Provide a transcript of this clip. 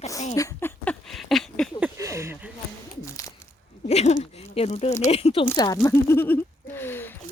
กระแต เขียวๆนะพี่มองไม่เห็น เดี๋ยวหนูเดินเองสงสารมัน